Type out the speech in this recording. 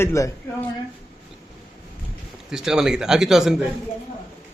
দিলাই 30 টাকা মানে কি? আর কিছু আছেন?